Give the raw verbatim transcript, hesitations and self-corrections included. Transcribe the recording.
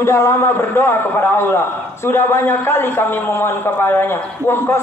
Sudah lama berdoa kepada Allah. Sudah banyak kali kami memohon kepadanya. Wah.